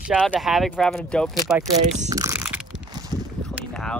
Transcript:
Shout out to Havoc for having a dope pit bike race. Clean house.